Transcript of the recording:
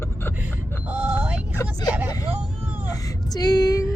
โอ้ยคือเสียแบบโง่ จริง